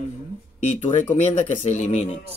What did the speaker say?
Y tú recomiendas que se elimine.